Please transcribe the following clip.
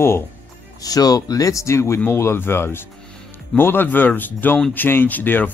So let's deal with modal verbs. Modal verbs don't change their